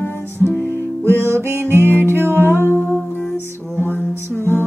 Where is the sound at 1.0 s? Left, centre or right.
Right.